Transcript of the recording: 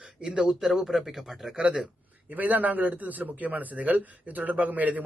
இந்த உத்தரவு பிறப்பிக்கப்பட்டிருக்கிறது. இவைதான் நாங்கள் எடுத்த சில முக்கியமான செய்திகள். இது தொடர்பாக மேலதிக.